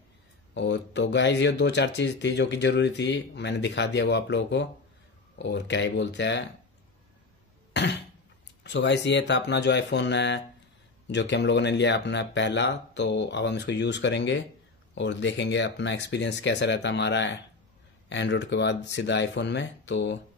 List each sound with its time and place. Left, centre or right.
0.6 s speech: left
7.7 s cough: left
8.6 s speech: left